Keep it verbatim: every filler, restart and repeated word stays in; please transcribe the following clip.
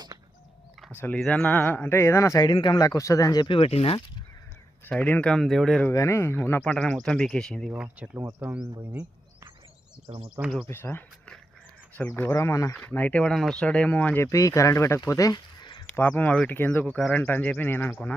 అసలు ఇదన్నా అంటే ఏదైనా సైడ్ ఇన్కమ్ లాగా వస్తుంది అని చెప్పి పెట్టిన. సైడ్ ఇన్కమ్ దేవుడేరు కానీ ఉన్న పంటనే మొత్తం పీకేసింది. ఇగో చెట్లు మొత్తం పోయినాయి. ఇక్కడ మొత్తం చూపిస్తా. అసలు ఘోరం అన్న. నైట్ ఎవడన్నా వస్తాడేమో అని చెప్పి కరెంట్ పెట్టకపోతే పాపం వీటికి ఎందుకు కరెంట్ అని చెప్పి నేను అనుకున్నా.